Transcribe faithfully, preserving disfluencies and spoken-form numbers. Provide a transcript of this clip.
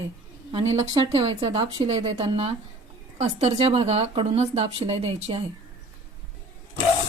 आणि लक्षात ठेवायचं, दाब शिलाई देताना अस्तरच्या भागाकडूनच दाब शिलाई द्यायची आहे.